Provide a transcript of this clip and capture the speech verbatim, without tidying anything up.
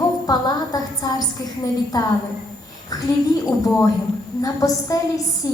В палатах царських не вітали, в хліві убогім, на постелі.